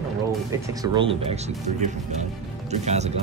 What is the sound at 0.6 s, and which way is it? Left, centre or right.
Speech, centre.